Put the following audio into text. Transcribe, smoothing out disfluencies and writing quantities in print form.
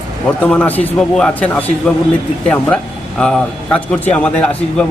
বর্তমান আশিসবাবু আছেন, আশিসবাবুর নেতৃত্বে আমরা কাজ করছি। আমাদের আশিসবাবু।